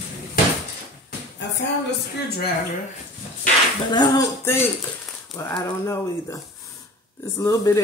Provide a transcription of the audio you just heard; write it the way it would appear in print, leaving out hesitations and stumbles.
I found a screwdriver, but I don't think, well, I don't know either. This little bit.